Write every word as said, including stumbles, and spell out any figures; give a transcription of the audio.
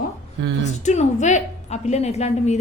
First నువ్వే ఆ పిల్లని ఎట్లా అంటే మీ.